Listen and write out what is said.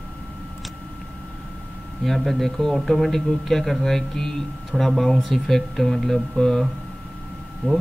यहाँ पे देखो ऑटोमेटिक वो क्या कर रहा है कि थोड़ा बाउंस इफेक्ट, मतलब वो।